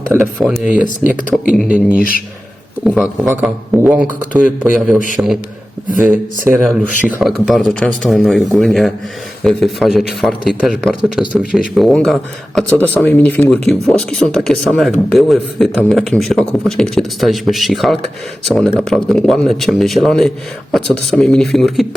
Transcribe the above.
Telefonie jest nie kto inny niż, uwaga, uwaga, Wong, który pojawiał się w serialu She-Hulk bardzo często, no i ogólnie w fazie czwartej też bardzo często widzieliśmy Wonga. A co do samej minifigurki, włoski są takie same, jak były w tam jakimś roku właśnie, gdzie dostaliśmy She-Hulk. Są one naprawdę ładne, ciemny zielony. A co do samej minifigurki,